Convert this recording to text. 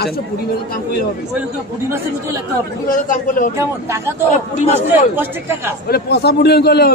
পুঁটি মাছের দাম করলে হবে। পুঁটি মাছের মতো লাগতে হবে। পুঁটি মাছের দাম করলে হবে। কেমন টাকা তো পুঁটি মাছ কষ্টের টাকা। বলে পচা পুঁটি করলে।